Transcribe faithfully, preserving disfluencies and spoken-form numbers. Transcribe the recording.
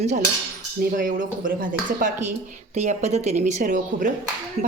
झालं आणि बघा, एवढं खोबरं भाजायचं बाकी. तर या पद्धतीने मी सर्व खोबरं.